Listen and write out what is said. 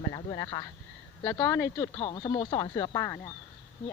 มาแล้วด้วยนะคะ แล้วก็ในจุดของสโมสรเสือป่าเนี่ยมี